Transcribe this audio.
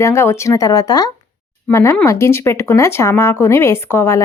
విధంగా వచ్చిన తర్వాత మనం మగ్గించి పెట్టుకున్న చామాకుని వేసుకోవాలి.